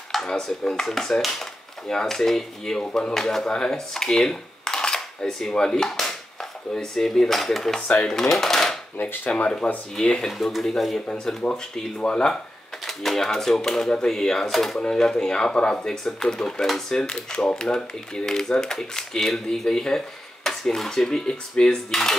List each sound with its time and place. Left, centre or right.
0.3 s speech: centre
8.9 s speech: left
9.3 s speech: left
10.1 s speech: centre
12.8 s speech: centre